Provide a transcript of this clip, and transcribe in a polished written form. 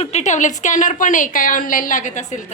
सुट्टी ठेवले. स्कॅनर पण आहे, काय ऑनलाईन लागत असेल तर.